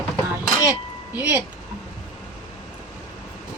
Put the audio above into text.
Ah, you eat. You eat.